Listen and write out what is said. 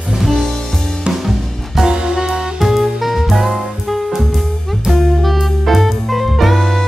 (no speech)